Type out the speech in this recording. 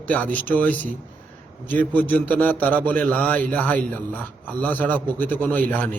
আদিষ্ট হয়েছি যে পর্যন্ত না তারা বলে লা ইলাহা ইল্লাল্লাহ, আল্লাহ ছাড়া প্রকৃত কোনো ইলাহা নেই।